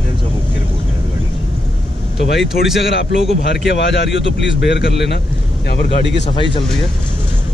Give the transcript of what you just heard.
सब okay report है यार गाड़ी। तो भाई थोड़ी सी अगर आप लोगों को बाहर की आवाज़ आ रही हो तो प्लीज़ बेयर कर लेना, यहाँ पर गाड़ी की सफाई चल रही है।